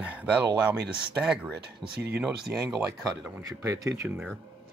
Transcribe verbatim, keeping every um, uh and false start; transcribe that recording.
That'll allow me to stagger it. And see, you notice the angle I cut it. I want you to pay attention there.